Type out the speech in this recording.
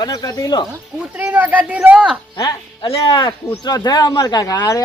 અને કદી લો. કૂતરી નો કદી લો. હે, અલ્યા કૂતરો છે અમાર કાકા. અરે.